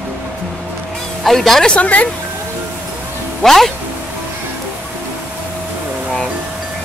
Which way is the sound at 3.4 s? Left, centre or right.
Centre.